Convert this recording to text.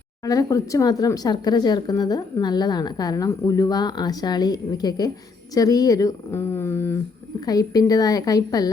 വളരെ കുറച്ച് മാത്രം ശർക്കര ചേർക്കുന്നത് നല്ലതാണ്. കാരണം ഉലുവ, ആശാളി ഇവയ്ക്കൊക്കെ ചെറിയൊരു കയ്പിന്റെതായ, കയ്പല്ല.